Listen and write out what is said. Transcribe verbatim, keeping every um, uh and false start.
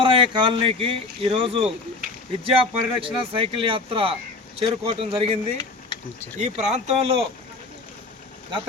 కాలనీకి ఈరోజు విద్యా పరిరక్షణ సైకిల్ యాత్ర చేరుకోవటం జరిగింది. ఈ ప్రాంతంలో గత